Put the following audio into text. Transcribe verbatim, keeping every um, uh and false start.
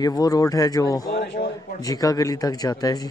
ये वो रोड है जो झीका गली तक जाता है जी।